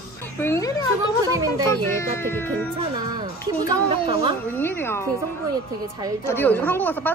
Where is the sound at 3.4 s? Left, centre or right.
Centre.